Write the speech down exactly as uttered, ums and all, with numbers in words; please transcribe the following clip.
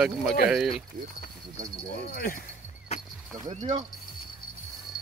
דג מגעיל. זה דג מגעיל. כבד ליאור?